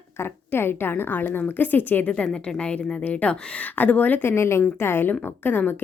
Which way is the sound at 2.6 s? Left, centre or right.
Left.